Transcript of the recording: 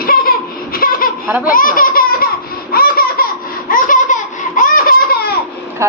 খারাপ লাগছে না?